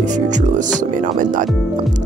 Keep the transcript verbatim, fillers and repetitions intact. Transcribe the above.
Futureless. I mean, I'm in that. I'm